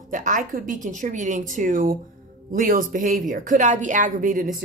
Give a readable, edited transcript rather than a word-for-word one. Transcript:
That I could be contributing to Leo's behavior. Could I be aggravating the